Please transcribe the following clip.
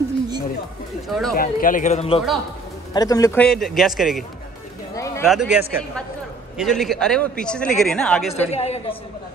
छोड़ो। क्या लिख रहे हो तुम लोग? अरे तुम लिखो, ये गैस करेगी। राधु गैस कर। ये जो लिख, अरे वो पीछे से लिख रही है ना, आगे से थोड़ी।